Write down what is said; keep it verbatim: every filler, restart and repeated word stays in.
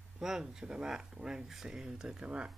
Vâng, chào các bạn, hôm nay mình sẽ hướng dẫn các bạn.